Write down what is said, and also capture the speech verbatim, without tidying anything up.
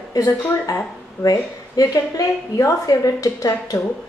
Is a cool app where you can play your favorite tic-tac-toe.